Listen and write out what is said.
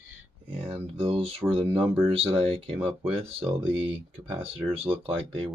And those were the numbers that I came up with. So the capacitors look like they